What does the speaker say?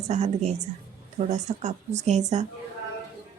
हात घ्यायचा, थोडासा कापूस घ्यायचा.